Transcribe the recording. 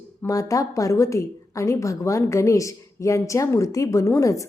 माता पार्वती आणि भगवान गणेश यांच्या मूर्ती बनवूनच.